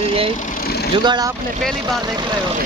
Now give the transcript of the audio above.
ये जुगाड़ आपने पहली बार देख रहे होंगे।